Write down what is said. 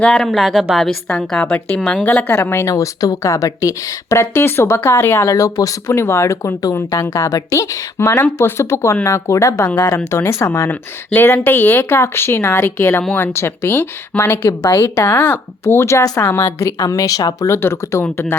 బంగారంలాగా భావిస్తాం కాబట్టి, మంగళకరమైన వస్తువు కాబట్టి, ప్రతి శుభకార్యాలలో పసుపుని వాడుకుంటూ ఉంటాం కాబట్టి మనం పసుపు కొన్నా కూడా బంగారంతోనే సమానం. లేదంటే ఏకాక్షి నారికేలము అని చెప్పి మనకి బయట పూజా సామాగ్రి అమ్మే షాపులో దొరుకుతూ ఉంటుంది.